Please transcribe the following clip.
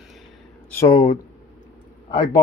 So I bought